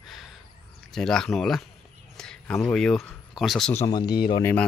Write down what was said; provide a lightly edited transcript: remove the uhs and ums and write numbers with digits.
चाहिँ राख्नु होला। हाम्रो यो कन्स्ट्रक्सन सम्बन्धी र निर्माण।